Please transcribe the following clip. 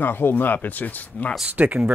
Not holding up. It's not sticking very.